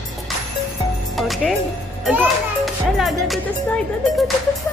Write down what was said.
Okay. Go. Ella, go to the side. Ella, go to the side.